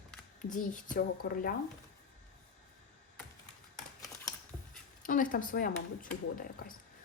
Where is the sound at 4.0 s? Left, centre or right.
Centre.